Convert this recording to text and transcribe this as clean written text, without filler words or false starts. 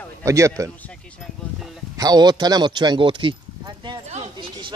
A gyöpön. Hát ott, ha nem ott csengolt ki. Hát de fönt is.